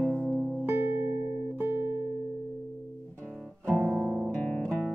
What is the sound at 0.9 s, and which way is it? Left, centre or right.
Music, right.